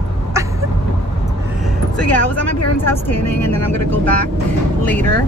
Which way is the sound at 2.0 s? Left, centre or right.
Left.